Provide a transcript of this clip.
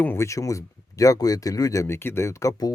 Ви чомусь дякуєте людям, які дають капусту.